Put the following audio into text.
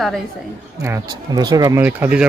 তারাই চাই। আচ্ছা দর্শক, আপনাদের খাদিজা।